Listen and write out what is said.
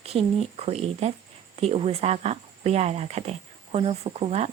着にくいです။ ဒီအဝတ်စားကဝတ်ရတာခက်တယ်။この服は。